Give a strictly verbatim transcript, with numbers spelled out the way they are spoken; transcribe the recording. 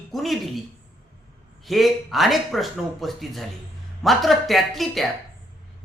कुणी दिली, हे अनेक प्रश्न उपस्थित झाले. मात्र त्यातली त्यात.